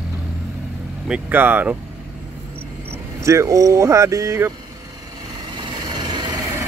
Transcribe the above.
ไม่กล้าเนาะ JO 5D ครับ